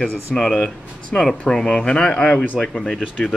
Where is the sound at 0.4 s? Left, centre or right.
Centre.